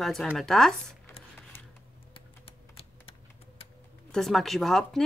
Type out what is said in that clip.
Also einmal das. Das mag ich überhaupt nicht.